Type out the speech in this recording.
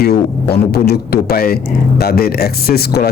কেউ অনুপযুক্ত উপায়ে তাদের অ্যাক্সেস করার।